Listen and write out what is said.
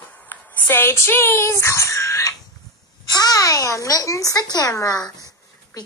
Say cheese! Hi, I'm Mittens the camera.